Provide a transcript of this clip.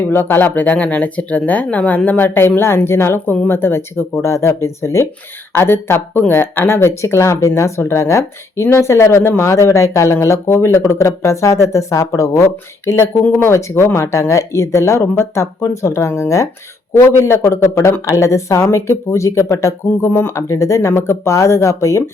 இவ்வளோ காலம் அப்படி தாங்க நினச்சிட்டு இருந்தேன். நம்ம அந்த மாதிரி டைமில் 5 நாளும் குங்குமத்தை வச்சுக்க கூடாது அப்படின்னு சொல்லி, அது தப்புங்க. ஆனால் வச்சுக்கலாம் அப்படின்னு தான் சொல்கிறாங்க. இன்னும் சிலர் வந்து மாதவிடாய் காலங்களில் கோவிலில் கொடுக்குற பிரசாதத்தை சாப்பிடவோ இல்லை குங்குமம் வச்சுக்கவோ மாட்டாங்க. இதெல்லாம் ரொம்ப தப்புன்னு சொல்கிறாங்கங்க. கோவிலில் கொடுக்கப்படும் அல்லது சாமிக்கு பூஜிக்கப்பட்ட குங்குமம் அப்படின்றது நமக்கு பாதுகாப்பையும்